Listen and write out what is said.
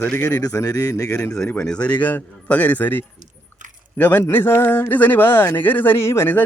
സരി ഗരി സനി രി നി ഗരി സനി പനി സരി ഗ പഗരി സരി ഗ പ നി സ രി സനി പ നി ഗരി സനി പനി സരി.